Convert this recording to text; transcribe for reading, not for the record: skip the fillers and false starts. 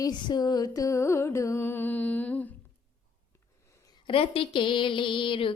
సుతుడు. రతి కేళీరు.